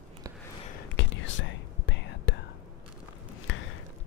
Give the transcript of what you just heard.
Can you say panda?